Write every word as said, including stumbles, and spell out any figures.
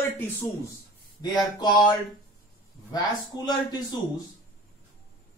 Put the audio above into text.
Tissues. They are called vascular tissues.